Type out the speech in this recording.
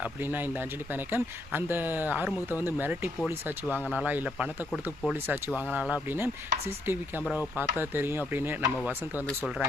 அப்படின்னா இந்த அஞ்சலி பையனுக்கு அந்த ஆறுமுகத்தை வந்து மிரட்டி போலீஸ் ஆட்சி வாங்கினாலா இல்லை பணத்தை கொடுத்து போலீஸ் ஆட்சி வாங்கினாலா அப்படின்னு சிசிடிவி கேமராவை பார்த்தா தெரியும் அப்படின்னு நம்ம வசந்த் வந்து சொல்கிறாங்க.